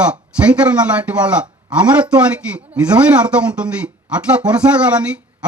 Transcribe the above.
శంకరన్న లాంటి వాళ్ళ అమరత్వానికి నిజమైన అర్థం ఉంటుంది. అట్లా కొనసాగాలని.